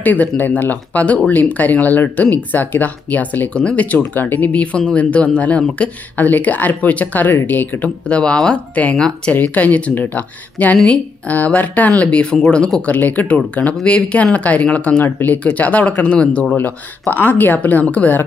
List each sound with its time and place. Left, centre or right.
0.0 s speech: left
8.1 s speech: centre
12.9 s speech: left
15.0 s speech: left
15.3 s speech: left